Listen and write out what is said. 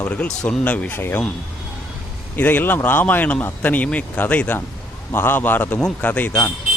அவர்கள் சொன்ன விஷயம். இதையெல்லாம் ராமாயணம் அத்தனையுமே கதைதான், மகாபாரதமும் கதைதான்.